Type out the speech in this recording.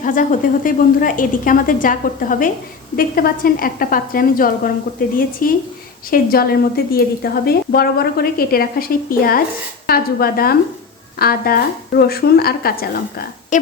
ভাজা হতে হতে বন্ধুরা এদিকে আমাদের যা করতে হবে, দেখতে পাচ্ছেন একটা পাত্রে আমি জল গরম করতে দিয়েছি। সেই জলের মধ্যে দিয়ে দিতে হবে বড় বড় করে কেটে রাখা সেই পেঁয়াজ, কাজু বাদাম, আদা, রসুন আর কাঁচা লঙ্কা।